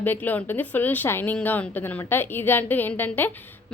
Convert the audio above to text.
ఫ్యాబ్రిక్లో ఉంటుంది, ఫుల్ షైనింగ్గా ఉంటుంది అనమాట. ఇలాంటివి ఏంటంటే.